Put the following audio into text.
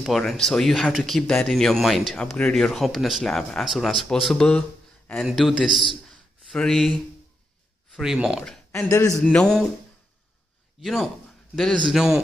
Important. So you have to keep that in your mind. Upgrade your Hopiness Lab as soon as possible and do this free mode. And there is no, you know, there is no